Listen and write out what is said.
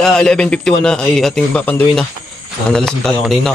11:51 na ay ating papanduin na. Nalasing tayo kanina.